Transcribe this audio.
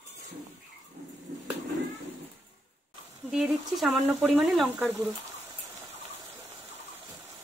দিয়ে দিচ্ছি সামান্য পরিমাণে লঙ্কার গুঁড়ো।